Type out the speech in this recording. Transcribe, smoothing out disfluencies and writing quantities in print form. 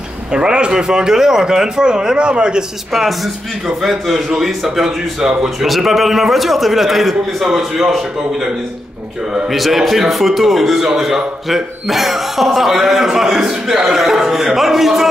Et voilà, je me fais engueuler encore une fois, j'en ai marre, moi, qu'est-ce qui se passe? Je vous explique, en fait, Joris a perdu sa voiture. J'ai pas perdu ma voiture, t'as vu la taille de... Il a paumé sa voiture, je sais pas où il l'a mise. Donc, Mais j'avais pris une photo. Ça fait 2 heures déjà. C'est la dernière journée, super la dernière journée. Oh le mytho.